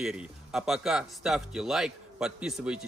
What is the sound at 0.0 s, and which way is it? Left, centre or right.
Speech, centre.